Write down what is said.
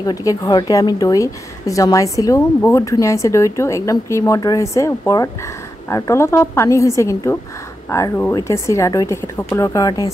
গতিকে ঘৰতে আমি দৈ জমাইছিলোঁ। বহুত ধুনীয়া হৈছে দৈটো, একদম ক্ৰীমৰ দৰে হৈছে ওপৰত আৰু তলত অলপ পানী হৈছে কিন্তু। আৰু এতিয়া চিৰা দৈ তেখেতসকলৰ কাৰণে।